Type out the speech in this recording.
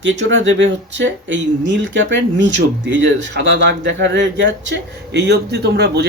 কেঁচোটা দেবে হচ্ছে এই নীল ক্যাপের নিচ অবধি, এই যে সাদা দাগ দেখা যাচ্ছে এই অবধি তোমরা বোঝা।